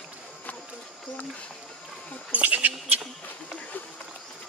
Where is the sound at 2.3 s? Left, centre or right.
Right.